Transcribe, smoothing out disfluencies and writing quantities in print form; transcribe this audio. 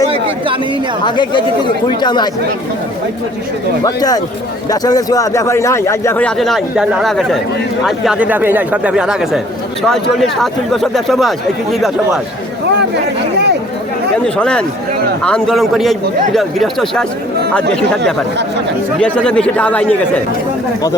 আগে কেজি 20টা মাছ বুঝছেন, ব্যবসা ব্যাপারী নাই, আজ ব্যাপারী হাতে নাই, আড়া গেছে। আজকে হাতে ব্যাপারী নাই, সব ব্যাপারী আড়া গেছে। 46 47 বছর ব্যবসা বাস, এই কেজি ব্যবসা বাস। কিন্তু শোনেন, আন্দোলন করি এই গৃহস্থ শেষ, আর বেশি সব ব্যাপারে গৃহস্থ বেশি টাকা বাই নিয়ে গেছে।